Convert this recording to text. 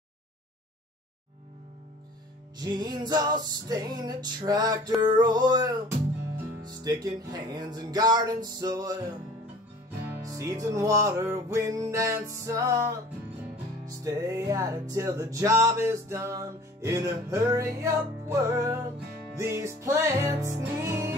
Jeans all stained in tractor oil, sticking hands in garden soil. Seeds and water, wind and sun. Stay at it till the job is done. In a hurry up world, these plants need.